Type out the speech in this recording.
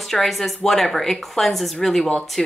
Moisturizes, whatever. It cleanses really well too.